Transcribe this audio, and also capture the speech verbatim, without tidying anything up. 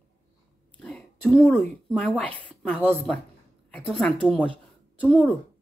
Tomorrow, my wife, my husband, I trust am too much. Tomorrow.